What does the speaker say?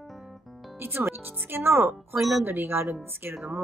いつも行きつけのコインランドリーがあるんですけれども、